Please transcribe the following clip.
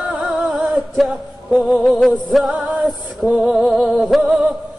Браття козацького.